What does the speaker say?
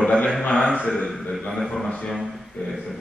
Por darles un avance del plan de formación que se